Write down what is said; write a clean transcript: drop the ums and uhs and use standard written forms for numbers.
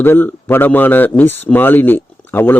முதல் படமான மிஸ் மாலினி அவ்வளவு.